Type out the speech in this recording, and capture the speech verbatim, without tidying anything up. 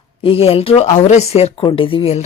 ಈಗ ಎಲ್ಲರೂ ಅವರೇ ಸೇರ್ಕೊಂಡಿದ್ದೀವಿ. ಎಲ್ಲರೂ.